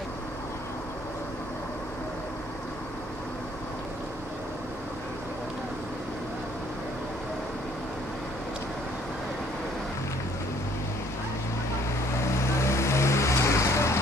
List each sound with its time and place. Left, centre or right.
12.5 s vehicle: left